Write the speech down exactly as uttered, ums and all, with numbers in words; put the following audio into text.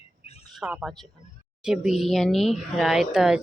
সাপ আছে এখানে। বিরিয়ানি, রায়তা।